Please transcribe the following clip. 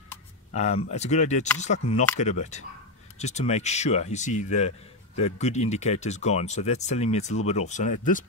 It's a good idea to just like knock it a bit, just to make sure. You see the good indicator's gone, so that's telling me it's a little bit off. So at this